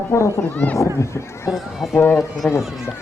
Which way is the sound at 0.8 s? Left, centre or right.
Left.